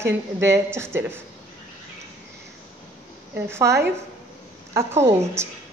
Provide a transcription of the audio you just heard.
The تختلف. 5، a cold.